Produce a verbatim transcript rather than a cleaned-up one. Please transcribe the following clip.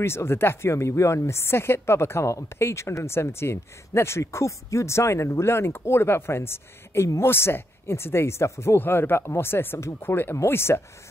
Of the Daf Yomi, we are in Masechet Baba Kama on page one hundred seventeen. Naturally, Kuf Yud Zayin, and we're learning all about, friends, a Moseh in today's Daf. We've all heard about a Moseh. Some people call it a Moisa.